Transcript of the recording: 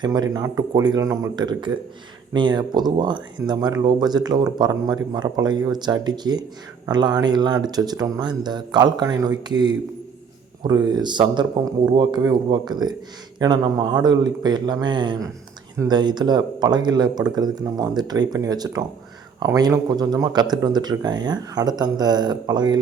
அதே மாதிரி நாட்டுக்கோழிகளும் நம்மள்ட்ட இருக்குது. நீங்கள் பொதுவாக இந்த மாதிரி லோ பட்ஜெட்டில் ஒரு பரண் மாதிரி மரப்பலகையை வச்சு அடுக்கி நல்லா ஆணிகள்லாம் அடித்து வச்சிட்டோம்னா இந்த கால்கணை நோய்க்கு ஒரு சந்தர்ப்பம் உருவாக்கவே உருவாக்குது. ஏன்னா நம்ம ஆடுகள் இப்போ எல்லாமே இந்த இதில் பலகையில் படுக்கிறதுக்கு நம்ம வந்து ட்ரை பண்ணி வச்சுட்டோம். அவங்களும் கொஞ்சம் கொஞ்சமாக கற்றுட்டு வந்துட்டுருக்காங்க. அடுத்து அந்த பலகையில்.